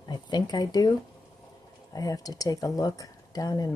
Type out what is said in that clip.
I think I do. I have to take a look down in